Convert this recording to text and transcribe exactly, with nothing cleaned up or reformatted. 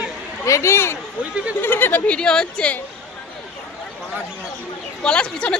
Ready? এটা video হচ্ছে। পলাশ পিছনে।